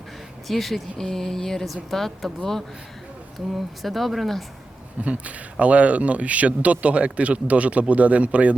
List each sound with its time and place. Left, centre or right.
0.4 s speech: centre
0.9 s speech: centre
5.0 s speech: right